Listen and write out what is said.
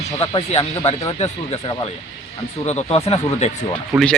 সজাগ পাইছি আমি তো বাড়িতে বাড়িতে চুর গেছে পালাইয়া। আমি চুরও দত্ত আছে না, চুরও দেখছিও না। পুলিশ।